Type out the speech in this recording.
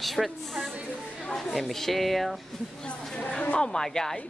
Schritz and Michelle. Oh my God, you